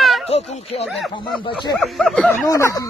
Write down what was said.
تو کن خیال به پامن بچه. نون.